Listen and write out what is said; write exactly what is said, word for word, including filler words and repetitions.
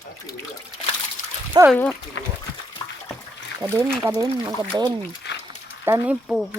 เออ กระเด็นกระเด็นมันกระเด็น ตอนนี้ปู่